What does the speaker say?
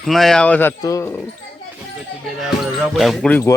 ના આવે છે તો. પૂરી.